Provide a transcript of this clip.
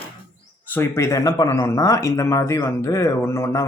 So இப்போ இதை என்ன பண்ணணும்னா, இந்த மாதிரி வந்து ஒன்று ஒன்றா.